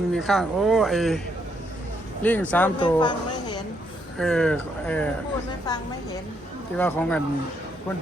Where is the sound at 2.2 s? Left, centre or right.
Centre.